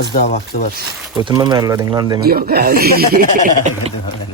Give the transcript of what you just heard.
Az daha vakti var. Götüme mi elledin lan demin? Yok abi.